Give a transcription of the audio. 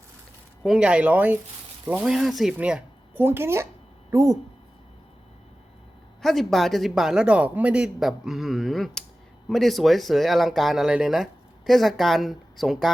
พวงใหญ่150เนี่ย พวงแค่เนี้ย ดู50 บาท 70 บาทแล้วดอกไม่ได้แบบ ไม่ได้สวยเสยอลังการอะไรเลยนะ เทศกาลสงกรานต์